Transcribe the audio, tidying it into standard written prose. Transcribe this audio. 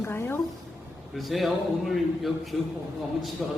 가요? 글쎄요, 오늘 여기 교육하고 가면 집에 가서.